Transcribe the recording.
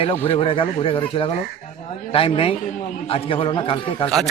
এলো, ঘুরে ঘুরে গেল, ঘুরে ঘুরে চলে গেল। টাইম নেই, আজকে হলো না, কালকে, কালকে।